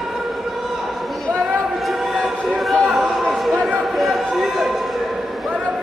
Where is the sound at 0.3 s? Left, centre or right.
Centre.